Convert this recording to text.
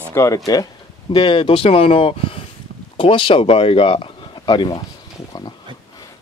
使われて、でどうしても壊しちゃう場合があります。こうかな。